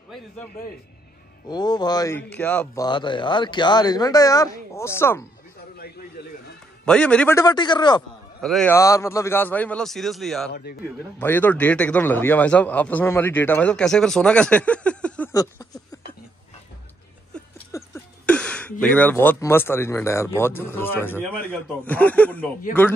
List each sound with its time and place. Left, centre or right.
1.5 s a man's voice: centre
5.8 s a sound: left
6.9 s a man's voice: centre
8.4 s a man's voice: centre
10.5 s speech: left
11.1 s a man's voice: centre
17.3 s a sound: centre
18.9 s a man's voice: centre